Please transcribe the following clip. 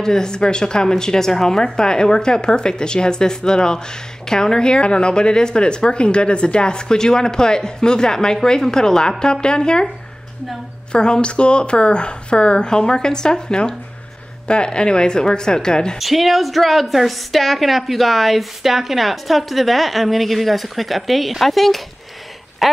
And this is where she'll come when she does her homework, but it worked out perfect that she has this little counter here. I don't know what it is, but it's working good as a desk. Would you want to move that microwave and put a laptop down here? No. For homeschool, for homework and stuff? No? But anyways, it works out good. Chino's drugs are stacking up, you guys, stacking up. Let's talk to the vet. I'm going to give you guys a quick update. I think